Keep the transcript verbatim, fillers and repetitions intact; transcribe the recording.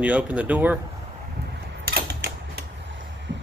You open the door.